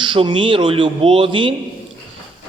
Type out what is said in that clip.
Міру любові.